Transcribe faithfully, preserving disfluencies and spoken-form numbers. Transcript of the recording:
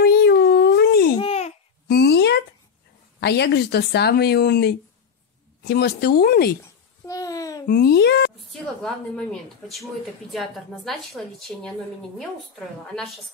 Умный. Нет? А я говорю, что самый умный. Тимош, ты умный? Нет. Упустила главный момент. Почему это педиатр назначила лечение, оно меня не устроило, а наша